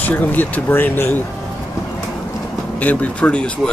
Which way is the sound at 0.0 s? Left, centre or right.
Left.